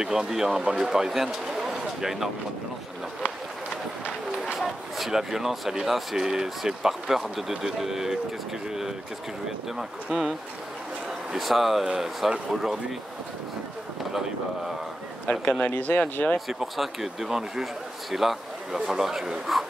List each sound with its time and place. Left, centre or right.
0.0 s speech: centre
4.6 s speech: centre
9.8 s speech: centre
11.3 s speech: centre
15.3 s a man's voice: left
16.3 s a man's voice: centre